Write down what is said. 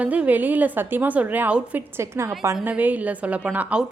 வந்து வெளியில் சத்தியமாக சொல்கிறேன், அவுட்ஃபிட் செக் நாங்கள் பண்ணவே இல்லை. சொல்லப்போனால்.